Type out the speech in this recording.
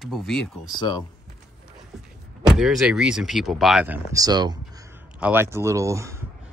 Vehicle, so there's a reason people buy them. So I like the little